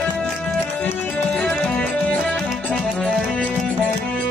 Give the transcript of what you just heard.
(no speech)